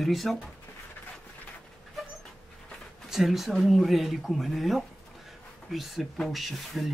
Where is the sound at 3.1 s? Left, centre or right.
Centre.